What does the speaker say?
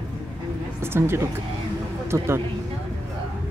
その時刻、トトロ。